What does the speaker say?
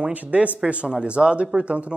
Um ente despersonalizado e, portanto, não